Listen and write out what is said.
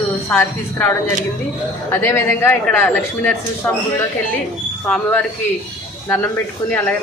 సారి తీసుకురావడం జరిగింది. అదేవిధంగా ఇక్కడ లక్ష్మీ నరసింహస్వామి గుడిలోకి వెళ్ళి స్వామివారికి దండం పెట్టుకుని అలాగే.